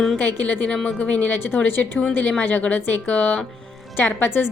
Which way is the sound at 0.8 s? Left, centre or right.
Left.